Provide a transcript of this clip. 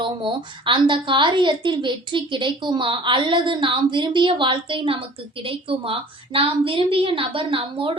அந்த காரியத்தில் வெற்றி கிடைக்குமா? அல்லது நாம் விரும்பிய வாழ்க்கை நமக்கு கிடைக்குமா? நாம் விரும்பிய நபர் நம்மோடு.